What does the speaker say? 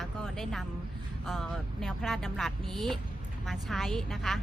ก็ได้นำ แนวพระราชดำรัสนี้มาใช้นะคะ